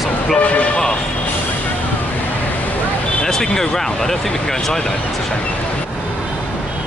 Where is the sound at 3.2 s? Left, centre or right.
Centre.